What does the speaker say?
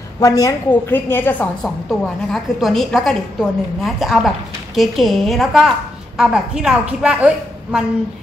วันนี้ครูคลิปนี้จะสอน 2 ตัวนะคะ คือตัวนี้แล้วก็เด็กตัวหนึ่งนะ จะเอาแบบเก๋ๆแล้วก็เอาแบบที่เราคิดว่า เอ้ย มัน